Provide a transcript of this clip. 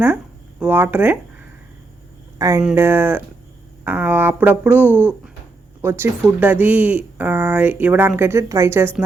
వాటరే. అండ్ అప్పుడప్పుడు వచ్చి ఫుడ్ అది ఇవ్వడానికైతే ట్రై చేస్తున్నారు.